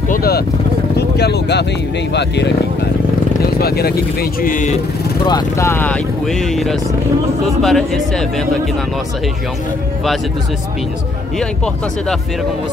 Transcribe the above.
Tudo que é lugar vem vaqueiro aqui, cara. Tem uns vaqueiros aqui que vem de Croatá, Ipueiras, tudo para esse evento aqui na nossa região, Várzea dos Espinhos. E a importância da feira, como